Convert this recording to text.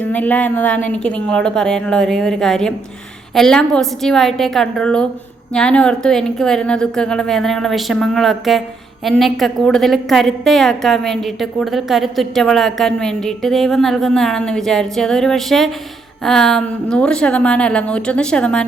ഇരുന്നില്ല എന്നതാണ് എനിക്ക് നിങ്ങളോട് പറയാനുള്ള ഒരേ ഒരു കാര്യം. എല്ലാം പോസിറ്റീവായിട്ടേ കണ്ടുള്ളൂ. ഞാൻ ഓർത്തു എനിക്ക് വരുന്ന ദുഃഖങ്ങളും വേദനകളും വിഷമങ്ങളൊക്കെ എന്നെ കൂടുതൽ കരുത്തയാക്കാൻ വേണ്ടിയിട്ട്, കൂടുതൽ കരുത്തുറ്റവളാക്കാൻ വേണ്ടിയിട്ട് ദൈവം നൽകുന്നതാണെന്ന് വിചാരിച്ചു. അതൊരു പക്ഷേ 100% അല്ല, 101%.